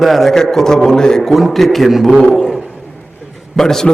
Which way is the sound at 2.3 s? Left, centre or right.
Centre.